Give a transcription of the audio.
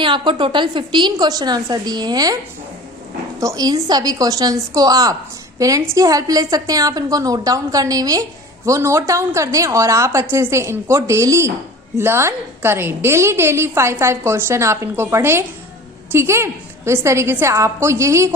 आपको total 15 question answer दिए हैं, तो इन सभी क्वेश्चंस को आप पेरेंट्स की हेल्प ले सकते हैं। आप इनको नोट डाउन करने में, वो नोट डाउन कर दें और आप अच्छे से इनको डेली लर्न करें। Daily daily 5-5 question आप इनको पढ़ें, ठीक है। तो इस तरीके से आपको यही।